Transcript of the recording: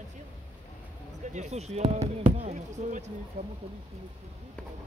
Ну, слушай, я не знаю, но стоит ли кому-то лишнему.